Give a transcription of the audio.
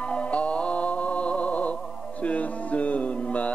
All too soon, my.